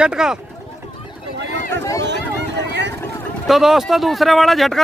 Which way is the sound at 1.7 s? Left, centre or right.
Left.